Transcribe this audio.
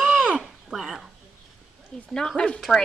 Well, He's not afraid.